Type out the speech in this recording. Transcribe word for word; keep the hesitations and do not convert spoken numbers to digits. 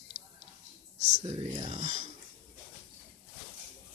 So yeah.